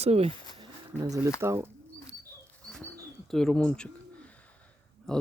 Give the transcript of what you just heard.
Красивий, не залітав той румунчик. Але